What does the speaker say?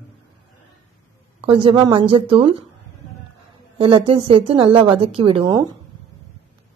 கொஞ்சமாக மஞ்சத்தூள் எல்லாத்தையும் சேர்த்து நல்லா வதக்கி விடுவோம்.